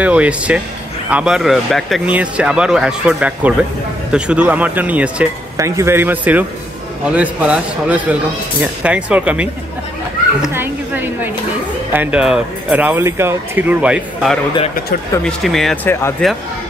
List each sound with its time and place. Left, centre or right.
0.0 s speech: centre